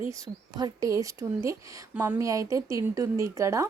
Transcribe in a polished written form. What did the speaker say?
Super taste ఉంది. Mummy అయితే తింటుంది ఇక్కడ.